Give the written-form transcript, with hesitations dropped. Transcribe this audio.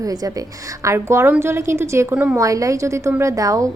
হয়ে যাবে। আর গরম জলে কিন্তু যে কোনো ময়লাই যদি তোমরা দাও।